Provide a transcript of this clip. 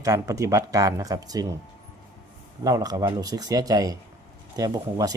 การปฏิบัติการนะครับ ซึ่ง เล่าแล้วก็ว่ารู้สึกเสียใจ แต่บ่ฮู้ว่าสิ